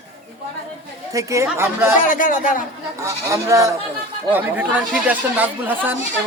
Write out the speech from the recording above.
থেকে আমি veterinary field assistant Nazmul Hasan.